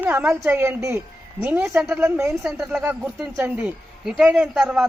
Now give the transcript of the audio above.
అమలు చేయండి. Mini సెంటర్లను main సెంటర్లుగా గుర్తించండి. రిటైర్డ్ అయిన తర్వాత.